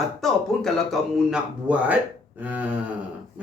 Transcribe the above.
Ataupun kalau kamu nak buat.